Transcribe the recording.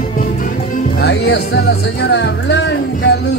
Ahí está la señora Blanca Luz.